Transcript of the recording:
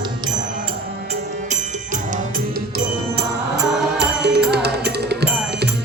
আমি তোমায় ভালোবাসি।